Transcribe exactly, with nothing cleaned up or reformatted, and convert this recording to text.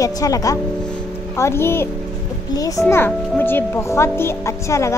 अच्छा लगा और ये प्लेस ना मुझे बहुत ही अच्छा लगा।